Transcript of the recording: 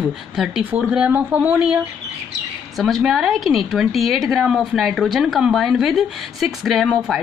34 gram of ammonia. समझ में आ रहा है कि नहीं? 28 gram of nitrogen combine with 6 gram of